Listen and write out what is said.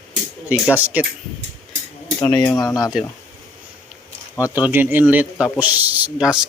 The gasket. Ito na yung ano natin. Oh. Nitrogen inlet tapos gasket.